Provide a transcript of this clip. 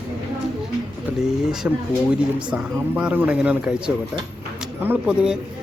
അപ്പോൾ ലേശം പൂരിയും സാമ്പാറും കൂടെ എങ്ങനെയാണെന്ന് കഴിച്ചു നോക്കട്ടെ. നമ്മൾ പൊതുവേ